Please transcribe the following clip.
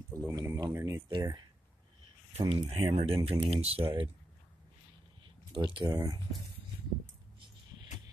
Aluminum underneath there, from hammered in from the inside. But